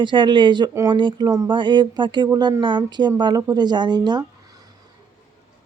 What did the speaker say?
এটার লেজ অনেক লম্বা। এই পাখিগুলোর নাম কি আমি ভালো করে জানি না।